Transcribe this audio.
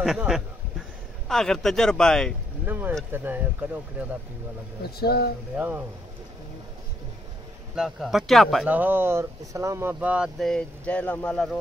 آخر تجربہ ہے۔ نواں اتنا ہے، کݙوکڑے دا پیوا لڳا۔ اچھا۔ ہاں۔ علاقہ۔ پکیا پئے۔ لاہور، اسلام آباد دے جہلم والا روڈ۔